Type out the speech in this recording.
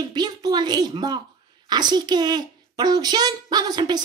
Virtualismo. Así que, producción, vamos a empezar.